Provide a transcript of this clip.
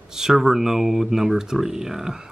Server node number 3, yeah.